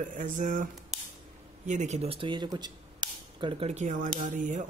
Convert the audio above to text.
As ये देखिए दोस्तों, ये जो कुछ कड़कड़ की आवाज़ आ रही है।